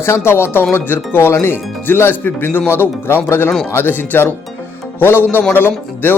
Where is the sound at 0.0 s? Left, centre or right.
Left.